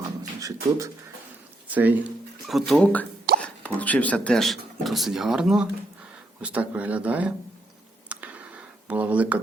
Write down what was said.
Значить, тут цей куток получився теж досить гарно. Ось так виглядає. Була велика.